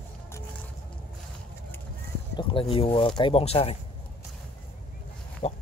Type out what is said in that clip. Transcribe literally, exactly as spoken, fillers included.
Rất là nhiều cây bonsai.